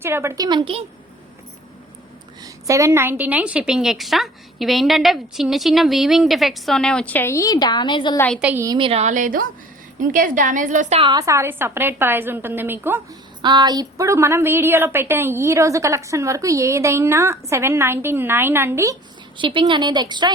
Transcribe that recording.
వచ్చేటప్పటికి మనకి 799, shipping extra. ఇవేంటంటే చిన్న చిన్న వీవింగ్ డిఫెక్ట్స్తోనే వచ్చాయి. డ్యామేజ్లో అయితే ఏమీ రాలేదు. ఇన్ కేస్ డ్యామేజ్లో వస్తే ఆ sorry separate price ఉంటుంది మీకు. ఇప్పుడు మనం వీడియోలో పెట్టిన ఈ రోజు కలెక్షన్ వరకు ఏదైనా 799 అండి. షిప్పింగ్ అనేది ఎక్స్ట్రా.